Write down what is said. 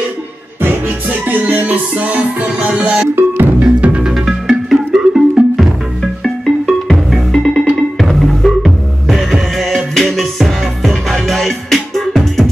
Baby, take your limits off of my life. Never have limits off of my life.